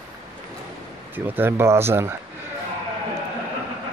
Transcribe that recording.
Tyjo, to je blázen.